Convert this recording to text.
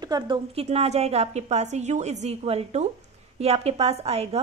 कर दो, कितना आ जाएगा आपके पास u is equal to, ये आपके पास आएगा।